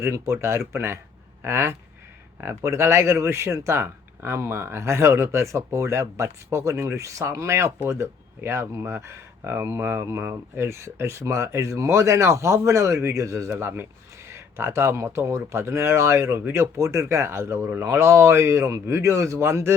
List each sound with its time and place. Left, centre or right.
0.0 s speech: right